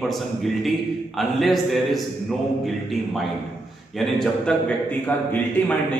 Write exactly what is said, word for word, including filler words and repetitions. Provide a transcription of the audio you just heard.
Person guilty unless there is no guilty mind, यानी जब तक व्यक्ति का गिल्टी माइंड नहीं।